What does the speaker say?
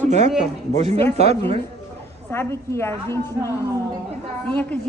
Né? Tá movimentado, né? Sabe que a gente nem acredita.